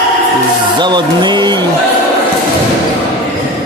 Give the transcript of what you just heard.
Заводний.